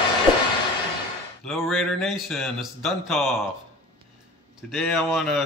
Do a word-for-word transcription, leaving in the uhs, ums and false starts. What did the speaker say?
Hello Raider Nation, this is Duntov. Today I want to